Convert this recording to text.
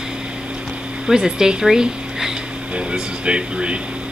What is this, day 3? Yeah, this is day 3.